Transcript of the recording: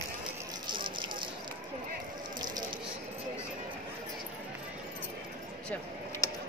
चलो।